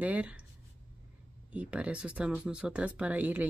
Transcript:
Y para eso estamos nosotras, para irle